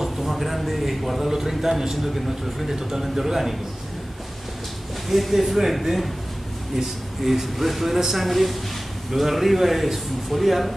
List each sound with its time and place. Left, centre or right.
0.0 s a man's voice: centre
2.7 s speech: centre
3.2 s a man's voice: centre
5.1 s a man's voice: centre